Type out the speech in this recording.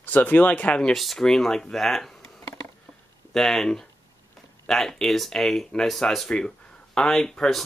So if you like having your screen like that, then that is a nice size for you. I personally